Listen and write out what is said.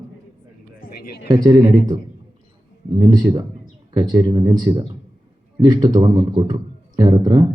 ಕಚೇರಿ ನಡೀತು, ನಿಲ್ಲಿಸಿದ, ಕಚೇರಿನ ನಿಲ್ಲಿಸಿದ. ಲಿಸ್ಟ್ ತೊಗೊಂಡು ಬಂದು ಕೊಟ್ಟರು. ಯಾರ ಹತ್ರ?